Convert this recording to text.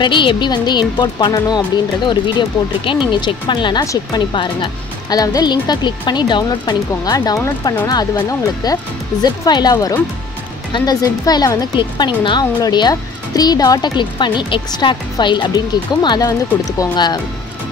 Already எப்படி வந்து import பண்ணணும் அப்படின்றது ஒரு வீடியோ போட்டிருக்கேன். நீங்கள் செக் பண்ணலன்னா செக் பண்ணி பாருங்கள். அதாவது லிங்க்கை கிளிக் பண்ணி டவுன்லோட் பண்ணிக்கோங்க. டவுன்லோட் பண்ணோன்னா அது வந்து உங்களுக்கு ஜிப் ஃபைலாக வரும். அந்த ஜிப் ஃபைலை வந்து கிளிக் பண்ணிங்கன்னா உங்களுடைய 3 டாட்டை கிளிக் பண்ணி எக்ஸ்ட்ராக்ட் ஃபைல் அப்படின்னு கேட்கும். அதை வந்து கொடுத்துக்கோங்க.